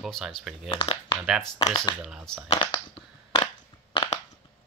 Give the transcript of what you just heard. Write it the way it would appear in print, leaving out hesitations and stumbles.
Both sides pretty good. Now this is the loud side.